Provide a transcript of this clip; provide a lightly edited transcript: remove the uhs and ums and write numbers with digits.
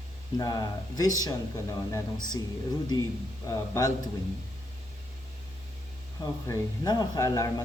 Na vision ko, no, na nung si Rudy Baldwin. Okay, nakaka-alarma.